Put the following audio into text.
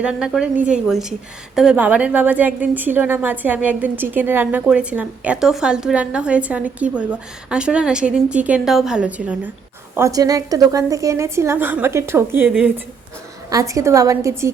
রান্না করে নিজেই বলছি। তবে বাবানের বাবা যে একদিন ছিল না মাঝে, আমি একদিন চিকেন রান্না করেছিলাম, এত ফালতু রান্না হয়েছে মানে কি বলবো। আসলে না সেদিন চিকেনটাও ভালো ছিল না, অচেনা একটা দোকান থেকে এনেছিলাম, আমাকে ঠকিয়ে দিয়েছে। আজকে তো বাবানকে।